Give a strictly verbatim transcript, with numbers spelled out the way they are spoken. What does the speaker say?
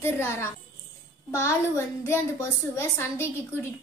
வித்துடுறாராம். பாலு வந்து அந்த பசுவை சந்தைக்கு கூட்டிட்டு.